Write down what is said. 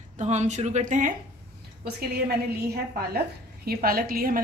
तो हम शुरू करते हैं। उसके लिए मैंने ली है पालक। ये पालक ली है मैंने।